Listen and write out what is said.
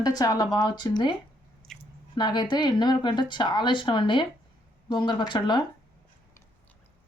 అంటే చాలా బాగా వచ్చింది. నాకైతే ఎండుమిరపకాయ అంటే చాలా ఇష్టం అండి గోంగూర పచ్చడిలో.